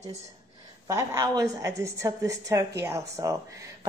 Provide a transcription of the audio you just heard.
Just 5 hours, I just took this turkey out. So.